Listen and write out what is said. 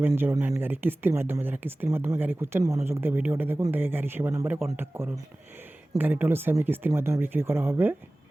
709 গাড়ি কিস্তির মাধ্যমে। যারা কিস্তির মাধ্যমে গাড়ি খুঁজছেন, মনোযোগ দিয়ে ভিডিওটা দেখুন, দেখে গাড়ি সেবা নাম্বারে কন্ট্যাক্ট করুন। গাড়িটা হলো সেমি কিস্তির মাধ্যমে বিক্রি করা হবে।